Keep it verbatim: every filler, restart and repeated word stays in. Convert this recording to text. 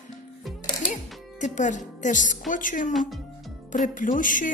І тепер теж скочуємо, приплющуємо.